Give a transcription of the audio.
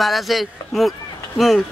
আছে।